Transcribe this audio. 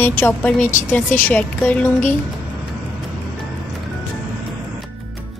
मैं चॉपर में अच्छी तरह से श्रेड कर लूँगी।